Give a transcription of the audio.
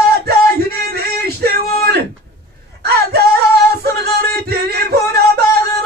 Tagni d ictiwul. Ad asen ɣer tilifun amaɣ